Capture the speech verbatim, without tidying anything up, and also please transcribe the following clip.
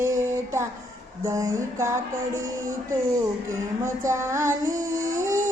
બેટા, દહીં કાકડી તું કેમ ચાલી?